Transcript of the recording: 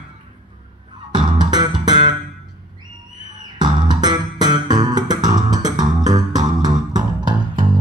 (no speech)